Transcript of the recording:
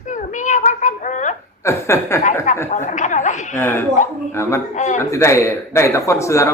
ซื้อเมียว่าซั่น เออ ตายซ้ำก่อนกันเลย เออ มันสิได้แต่คนเชื่อเนาะ